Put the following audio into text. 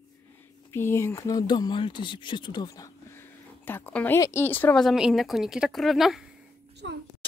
Piękna dama, ale to jest przecudowna. Tak, ona je i sprowadzamy inne koniki, tak, królewna?